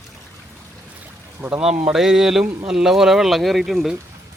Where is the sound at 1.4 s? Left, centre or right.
Centre.